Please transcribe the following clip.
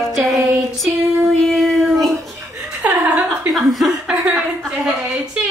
Birthday to you. Happy birthday to